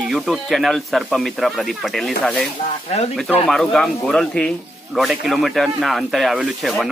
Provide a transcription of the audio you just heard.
YouTube channel સર્પમિત્ર Pradeep પટેલની સાથે. મિત્રો, મારું ગામ ગોરલથી 1.5 કિલોમીટરના અંતરે આવેલું છે.